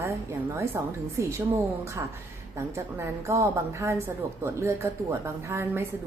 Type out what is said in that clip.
อย่างน้อย 2-4 ชั่วโมงค่ะ หลังจากนั้นก็บางท่านสะดวกตรวจเลือดก็ตรวจบางท่านไม่สะดวก